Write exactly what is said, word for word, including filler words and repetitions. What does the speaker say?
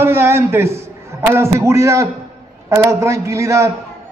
Antes, a la seguridad, a la tranquilidad.